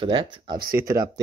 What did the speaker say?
For that, I've set it up.